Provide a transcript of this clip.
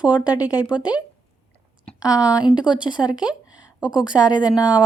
4:30కి అయిపోతే ఇంటికి వచ్చేసరికి ఒక్కొక్కసారి ఏదైనా.